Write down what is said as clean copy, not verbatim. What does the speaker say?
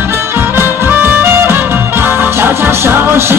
悄悄收拾。